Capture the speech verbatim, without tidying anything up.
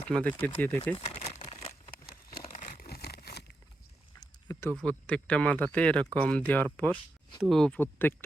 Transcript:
আপনাদেরকে দিয়ে দেখাই। তো প্রত্যেকটা মাথাতে এরকম দেওয়ার পর তো প্রত্যেকটা।